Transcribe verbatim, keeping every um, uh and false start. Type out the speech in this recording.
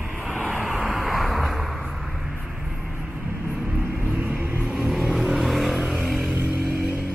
(no speech)